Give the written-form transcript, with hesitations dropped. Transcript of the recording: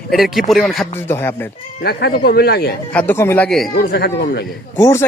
এটার কি পরিমাণ খাদ্য দিতে হয় আপনার? না, খাদ্য কমই লাগে। খাদ্য কমই লাগে? গরুর খাদ্য কম লাগে। গরুর।